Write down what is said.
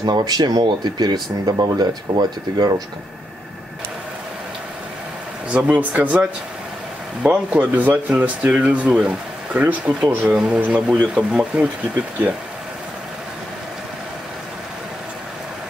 Вообще молотый перец не добавлять, хватит и горошка. Забыл сказать, банку обязательно стерилизуем. Крышку тоже нужно будет обмакнуть в кипятке.